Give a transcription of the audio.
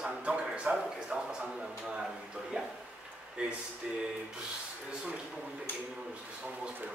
Tengo que regresar porque estamos pasando una auditoría. Pues es un equipo muy pequeño los que somos, pero.